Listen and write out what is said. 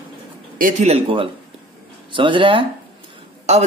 Ethyl alcohol, समझ रहे हैं। अब।